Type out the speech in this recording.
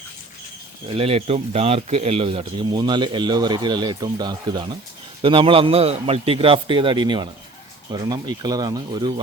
വെള്ളയിൽ ഏറ്റവും dark yellow ഇതാട്ടോ. എനിക്ക് 3-4 യെല്ലോ വെറൈറ്റിയിലല്ല ഏറ്റവും ഡാർക്ക് ഇതാണ്. ഇത് നമ്മൾ അന്ന് മൾട്ടിഗ്രാഫ്റ്റ് ചെയ്ത അടീനിയമാണ്. ഒരെണ്ണം ഈ കളറാണ്, ഒരു